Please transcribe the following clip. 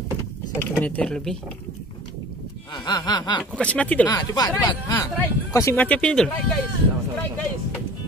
1 meter lebih. Kau kasih mati dulu. Cepat, cepat. Kasih mati api ini dulu. Strike, guys. Strike, guys.